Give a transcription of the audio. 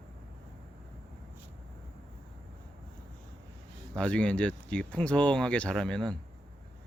나중에 이제 이게 풍성하게 자라면은.